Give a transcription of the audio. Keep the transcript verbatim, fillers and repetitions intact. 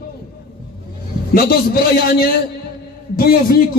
Na dozbrajanie bojowników.